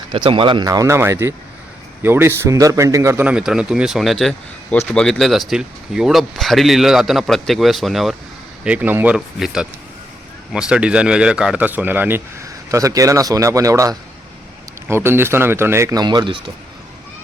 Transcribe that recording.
त्याचं मला नाव ना माहिती. एवढी सुंदर पेंटिंग करतो ना मित्रांनो, तुम्ही सोन्याचे पोस्ट बघितलेच असतील. एवढं भारी लिहिलं जातं ना प्रत्येक वेळेस सोन्यावर, एक नंबर लिहितात. मस्त डिझाईन वगैरे काढतात सोन्याला आणि तसं केलं ना सोन्या पण एवढा उठून दिसतो ना मित्रांनो, एक नंबर दिसतो.